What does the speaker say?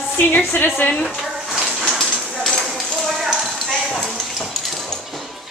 Senior citizen.